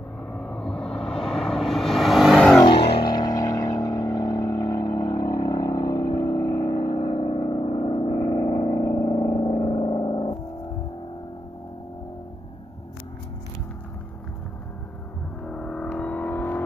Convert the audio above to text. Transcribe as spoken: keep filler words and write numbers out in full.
(no speech)